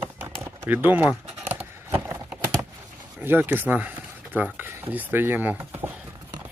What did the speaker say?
Відома, якісна. Так, дістаємо.